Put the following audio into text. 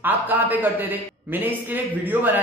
आप कहाँ पे करते थे? मैंने इसके लिए एक वीडियो बनाया।